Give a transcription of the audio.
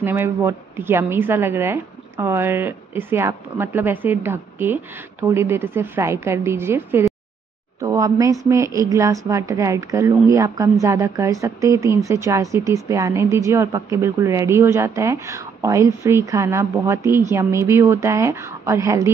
में भी बहुत यम्मी सा लग रहा है। और इसे आप मतलब ऐसे ढक के थोड़ी देर इसे फ्राई कर दीजिए। फिर तो अब मैं इसमें एक glass water add कर लूँगी, आप कम ज़्यादा कर सकते हैं। 3 से 4 सीटीज़ पे आने दीजिए और पक के बिल्कुल रेडी हो जाता है। ऑयल फ्री खाना बहुत ही यम्मी भी होता है और हेल्दी।